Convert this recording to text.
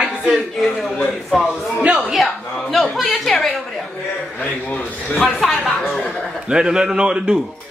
Just get him when he falls asleep. No, yeah. No, pull your chair right over there. I ain't going to sleep. On the side of the box. Let them know what to do.